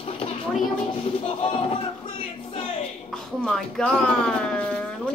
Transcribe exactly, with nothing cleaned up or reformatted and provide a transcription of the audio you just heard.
What do you mean? Oh, what a brilliant save! Oh my god. What